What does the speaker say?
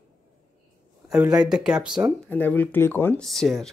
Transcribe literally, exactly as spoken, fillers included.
I will write the caption and I will click on share.